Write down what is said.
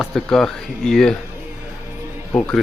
Пластиках і по.